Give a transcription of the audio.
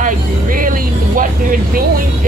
Like, really, what they're doing.